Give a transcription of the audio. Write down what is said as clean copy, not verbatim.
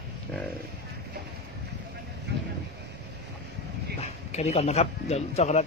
แค่นี้ก่อนนะครับ เดี๋ยวเจ้าคณะ